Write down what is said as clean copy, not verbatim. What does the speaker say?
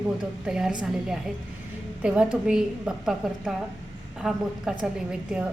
मोदक तयार झालेले आहेत. तेव्हा तुम्ही बाप्पाकरता हा मोदकाचा नैवेद्य.